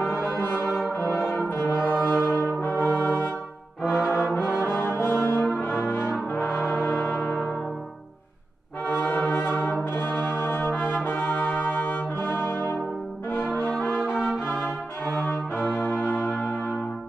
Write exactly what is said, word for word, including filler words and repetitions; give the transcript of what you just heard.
(no speech)